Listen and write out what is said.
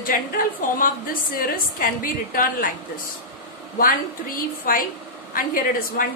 General form of this series can be written like this: 1, 3, 5, and here it is 1,